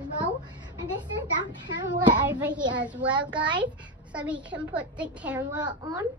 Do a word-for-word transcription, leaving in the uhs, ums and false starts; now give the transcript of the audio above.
Well, and this is our camera over here as well, guys. So we can put the camera on.